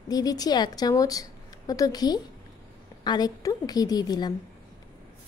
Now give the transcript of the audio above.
দিয়ে দিচ্ছি 1 চামচ মতো ঘি, আর একটু ঘি দিয়ে দিলাম।